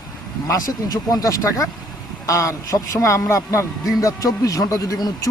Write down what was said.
মাসে 350 টাকা। আর সবসময় আমরা আপনার দিন রাত 24 ঘন্টা যদি কোনো